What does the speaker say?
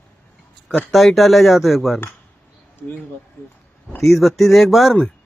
कत्ता ईटा ले जाते हो एक बार में? 30-32। 30-32 एक बार में?